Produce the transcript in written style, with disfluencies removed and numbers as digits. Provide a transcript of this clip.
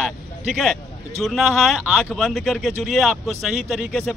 ठीक है, जुड़ना है, आंख बंद करके जुड़िए, आपको सही तरीके से।